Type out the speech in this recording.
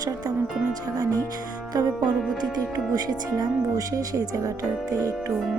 তেমন কোনো জায়গা নেই। তবে পরবর্তীতে একটু বসেছিলাম, বসে সেই জায়গাটাতে একটু।